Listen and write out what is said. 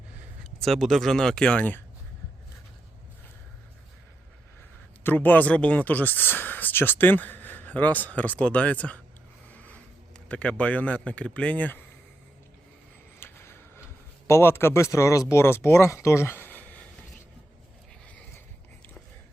Це буде вже на океані. Труба зроблена теж з частин. Раз, розкладається. Таке байонетне кріплення. Палатка быстрого разбора-сбора тоже.